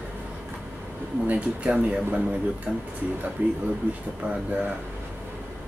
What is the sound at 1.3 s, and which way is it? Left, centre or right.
Speech, right.